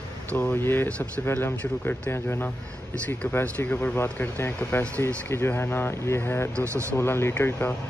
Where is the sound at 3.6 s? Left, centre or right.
Left.